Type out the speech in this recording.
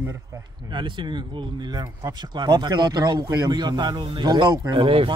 Әле синең ул ниләрең капчыкларында Папкада тора укыйм. Ята әле ул. Залда укыйм.